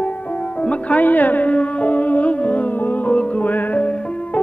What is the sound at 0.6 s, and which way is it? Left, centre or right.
Speech, left.